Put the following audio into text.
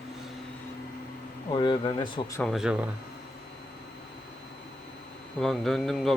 Oraya da ne soksam acaba? Ulan döndüm.